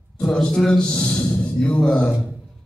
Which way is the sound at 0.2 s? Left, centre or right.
Centre.